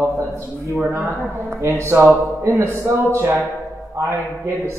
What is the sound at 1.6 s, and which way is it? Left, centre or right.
A man's voice, right.